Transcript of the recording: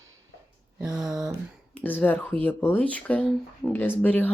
Зверху є поличка для зберігання.